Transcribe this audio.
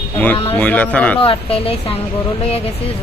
মহিলা থানা আটকাইলাইছে, আমি গরু লইয়া গেছি।